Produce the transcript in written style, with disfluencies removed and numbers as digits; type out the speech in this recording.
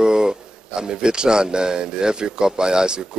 I'm a veteran in the FA Cup as a coach.